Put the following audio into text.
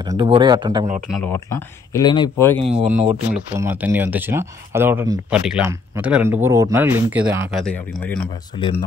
ரெண்டு போரே அட்டன் டைமில் ஓட்டினாலும் ஓட்டலாம். இல்லைன்னா இப்போதைக்கு நீங்கள் ஒன்று ஓட்டி உங்களுக்கு போதுமான தண்ணி வந்துச்சுன்னா அதோட நிப்பாட்டிக்கலாம். மொத்தத்தில் ரெண்டு போர் ஓட்டினாலும் லிங்க் எதுவும் ஆகாது அப்படி மாதிரி நம்ம சொல்லியிருந்தோம்.